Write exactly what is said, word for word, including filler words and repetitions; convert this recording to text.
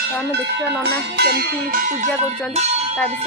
ତ ଆମେ ଦେଖିବା ନନା କେମିତି ପୂଜା କରୁଛନ୍ତି ତା ବିଷୟରେ।